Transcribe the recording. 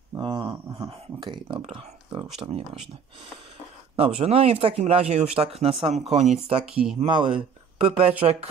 No, aha, okej, dobra, to już tam nieważne. Dobrze, no i w takim razie już tak na sam koniec taki mały pypeczek.